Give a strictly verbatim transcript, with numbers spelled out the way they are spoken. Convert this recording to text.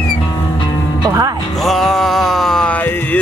Oh, hi. Hi.